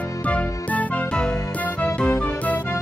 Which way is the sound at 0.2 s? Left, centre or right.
Left.